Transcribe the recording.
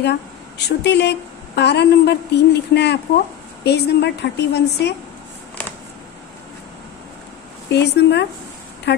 श्रुतिलेख पारा नंबर 3 लिखना है आपको, पेज नंबर 31 से, पेज नंबर।